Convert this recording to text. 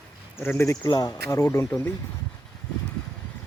రెండు దిక్కుల రోడ్డు ఉంటుంది.